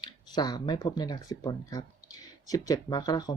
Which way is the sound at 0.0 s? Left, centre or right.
Centre.